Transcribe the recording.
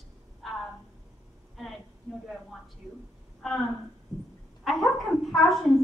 And nor do I want to. I have compassion.